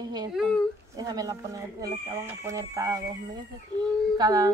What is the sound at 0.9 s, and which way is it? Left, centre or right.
Speech, centre.